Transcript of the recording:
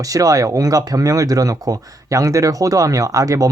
싫어하여 온갖 변명을 늘어놓고 양들을 호도하며 악의.